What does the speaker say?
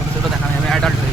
সেগুলো দেখা আমি অ্যাডাল্ট হয়ে।